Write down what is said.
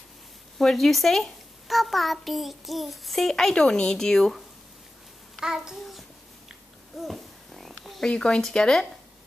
What did you say? Papa Piggy. Say, I don't need you. Are you going to get it?